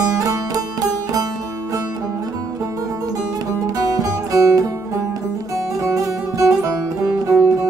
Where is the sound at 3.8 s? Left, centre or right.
Right.